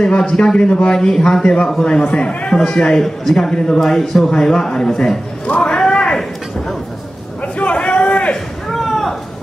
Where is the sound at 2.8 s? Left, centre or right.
Centre.